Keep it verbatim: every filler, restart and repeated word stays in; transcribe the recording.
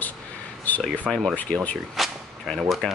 So your fine motor skills, you're trying to work on.